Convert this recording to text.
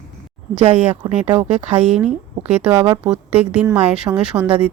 যাই এখন এটা ওকে খাইয়ে নিই। ওকে তো আবার প্রত্যেক দিন মায়ের সঙ্গে সন্ধ্যা দিতে।